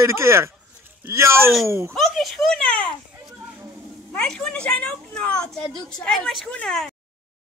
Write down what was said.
Tweede keer. Yo! Ook je schoenen! Mijn schoenen zijn ook nat. Dat doe ik zo. Kijk mijn schoenen.